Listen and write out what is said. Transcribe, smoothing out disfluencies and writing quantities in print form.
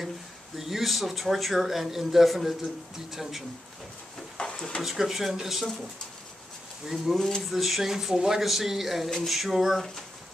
The use of torture and indefinite detention. The prescription is simple. Remove this shameful legacy and ensure